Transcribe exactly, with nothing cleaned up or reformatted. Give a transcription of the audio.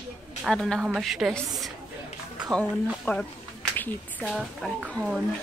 I don't know how much this cone or pizza or cone.